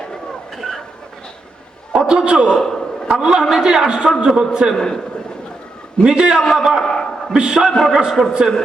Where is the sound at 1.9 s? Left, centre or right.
Centre.